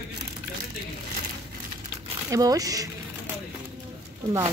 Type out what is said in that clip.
Eboş. Bunu da.